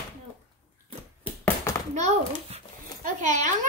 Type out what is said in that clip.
No. No. Okay, I'm